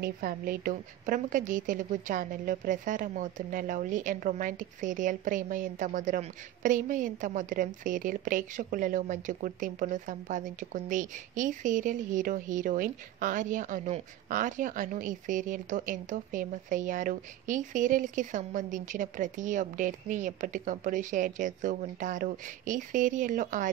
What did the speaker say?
Family 2 ప్రముఖ G Telugu ఛానల్లో ప్రసారమవుతున్న lovely and romantic serial Prema Entha Madhuram. Prema Entha Madhuram serial ప్రేక్షకులలో మంచి గుర్తింపును సంపాదించుకుంది. ఈ serial hero heroine Arya Anu. Arya Anu ఈ సీరియల్తో ఎంతో ఫేమస్ అయ్యారు. ఈ సీరియల్కి సంబంధించిన ప్రతి అప్డేట్స్ని ఎప్పటికప్పుడు షేర్ చేస్తూ ఉంటారు. ఈ సీరియల్లో.